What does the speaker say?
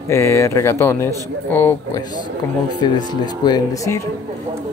Regatones o pues como ustedes les pueden decir.